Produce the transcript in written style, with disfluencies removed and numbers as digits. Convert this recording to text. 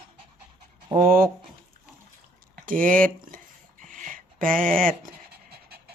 หก เจ็ด แปด